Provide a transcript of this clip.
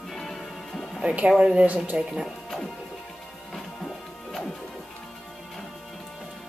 I don't care what it is, I'm taking it.